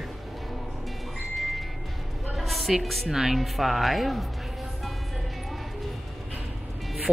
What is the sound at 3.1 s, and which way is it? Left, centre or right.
A woman's voice, centre.